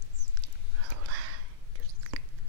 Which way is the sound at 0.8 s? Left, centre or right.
Right.